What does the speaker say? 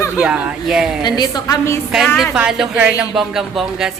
Yes. Nandito kami sa Kindly follow her ng bonggang-bongga.